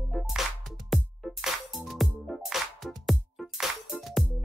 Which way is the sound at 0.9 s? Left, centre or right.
Centre.